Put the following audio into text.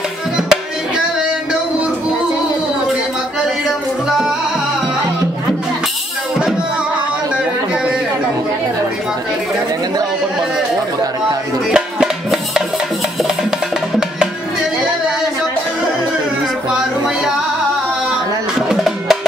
வேண்டும் ஊர் கூடி மக்களிடம் முருகா. பாருமையா.